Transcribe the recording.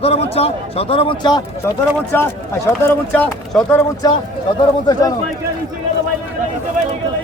17 50, 17 50, 17 50, 17 50, 17 50, 17 50 টানো।